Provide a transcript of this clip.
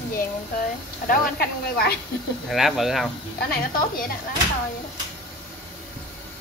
Vàng còn tươi. Ở đâu anh Khanh quay hoài. Lá bự không? Cái này nó tốt vậy đó, lá to vậy đó.